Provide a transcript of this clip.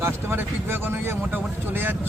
কাস্টমারের ফিডব্যাক অনুযায়ী মোটামুটি চলে যাচ্ছে।